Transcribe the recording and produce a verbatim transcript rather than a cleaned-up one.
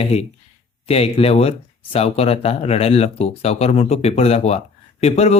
आहे. ते ऐकल्यावर सावकार आता रडायला लागतो. सावकार म्हणतो, पेपर दाखवा. पेपर.